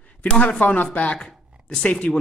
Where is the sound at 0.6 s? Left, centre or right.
Left.